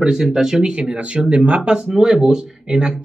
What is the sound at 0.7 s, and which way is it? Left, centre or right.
Speech, right.